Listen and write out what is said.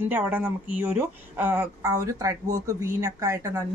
അവിടെ നമുക്ക് ഈ ഒരു ആ ഒരു ത്രെഡ് വർക്ക് വീനൊക്കെ ആയിട്ട്.